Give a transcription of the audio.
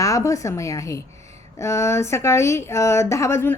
लाभ समय आहे. सकाळी 10 वाजून.